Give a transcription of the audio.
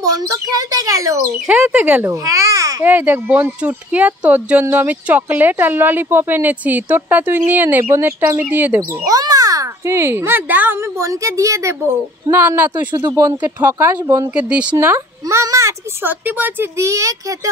বোন তো খেলতে গেল। খেলতে গেল? হ্যাঁ। এই দেখ বোন চুটকি, আর তোর জন্য আমি চকলেট আর ললিপপ এনেছি, তোরটা তুই নিয়ে নে, বোনেরটা আমি দিয়ে দেবো। ও মা, কি? মা দাও, আমি বোনকে দিয়ে দেবো। না না, তুই শুধু বোনকে ঠকাস, বোনকে দিস না। মা মা আজকে সত্যি বলছি, দিয়ে খেতে।